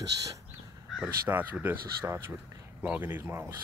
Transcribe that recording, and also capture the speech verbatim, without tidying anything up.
But it starts with this. It starts with logging these miles.